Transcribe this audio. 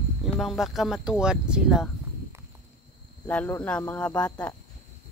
Yung bang baka matuwad sila. Lalo na mga bata.